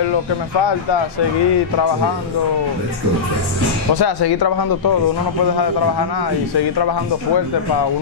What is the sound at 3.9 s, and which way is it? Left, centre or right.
Speech, left.